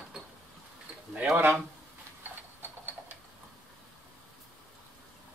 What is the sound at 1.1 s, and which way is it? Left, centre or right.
Speech, centre.